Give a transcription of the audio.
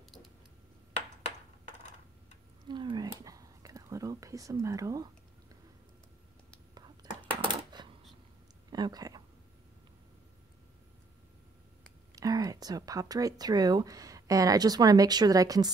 All right, got a little piece of metal. Pop that off. Okay. All right, so it popped right through, and I just want to make sure that I can